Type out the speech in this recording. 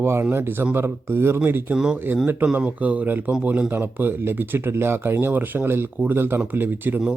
December തീർന്നിരിക്കുന്നു, എന്നിട്ടും നമുക്ക് ഒരല്പം പോലും തണുപ്പ് ലഭിച്ചിട്ടില്ല. കഴിഞ്ഞ വർഷങ്ങളിൽ കൂടുതൽ തണുപ്പ് ലഭിച്ചിരുന്നു.